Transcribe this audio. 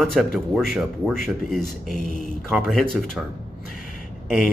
Concept of worship, worship is a comprehensive term.